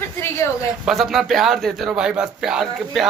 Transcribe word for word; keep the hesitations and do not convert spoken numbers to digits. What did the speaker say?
Three के हो गए। बस अपना प्यार देते रहो भाई, बस प्यार के प्यार।